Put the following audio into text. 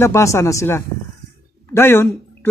Basa na sila. Dayon.